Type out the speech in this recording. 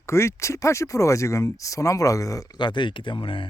거의 7, 80%가 지금 소나무가 되어 있기 때문에.